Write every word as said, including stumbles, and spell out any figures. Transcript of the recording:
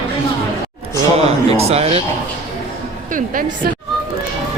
Excited? ตื่นเต้นสุด